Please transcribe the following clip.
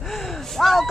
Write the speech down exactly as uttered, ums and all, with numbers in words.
あ、お